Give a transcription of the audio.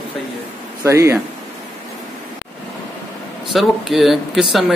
सही है। सही है सर। वो किस समय?